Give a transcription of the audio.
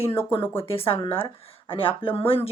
नको नको ते सांगणार आणि आपलं मन.